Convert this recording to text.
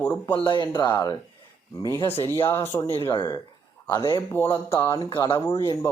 பொறுப்பல்ல என்றார். மிக சரியாக சொன்னீர்கள். அதே போலத்தான் கடவுள் என்பவர்.